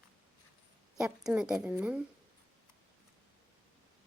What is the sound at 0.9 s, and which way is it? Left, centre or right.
Speech, centre.